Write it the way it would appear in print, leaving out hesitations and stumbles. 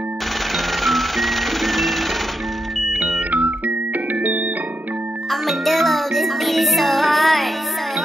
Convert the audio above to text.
Armadillo, this beat is so hard.